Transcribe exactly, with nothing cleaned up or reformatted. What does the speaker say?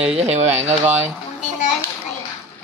Giới thiệu các bạn coi coi.